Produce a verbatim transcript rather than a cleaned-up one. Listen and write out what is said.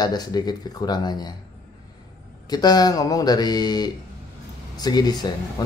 Ada sedikit kekurangannya. Kita ngomong dari segi desain.